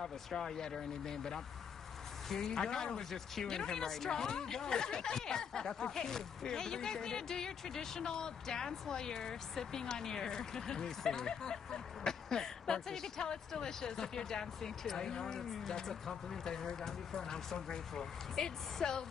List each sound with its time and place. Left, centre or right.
0.0 s speech: centre